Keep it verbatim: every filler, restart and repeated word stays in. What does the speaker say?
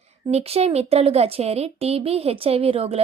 నిక్షయ్ మిత్రలుగా చేరి TB, HIV రోగుల.